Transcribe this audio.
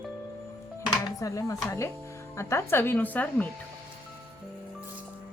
हे ॲड झाले मसाले. आता चवीनुसार मीठ.